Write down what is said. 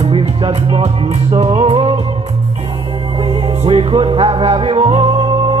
Reap just what you sow. We could have it all.